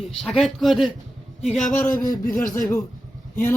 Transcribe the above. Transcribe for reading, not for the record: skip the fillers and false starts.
সাকায়ত করে দে, ইগে আবার ওই বিদেশ যাইব। ইয়ান।